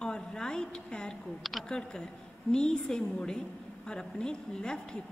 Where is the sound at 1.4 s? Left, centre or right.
Centre.